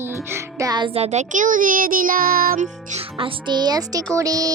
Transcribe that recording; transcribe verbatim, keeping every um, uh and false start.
রাজদাদাকেও দিয়ে দিলাম। আস্তে আস্তে করে।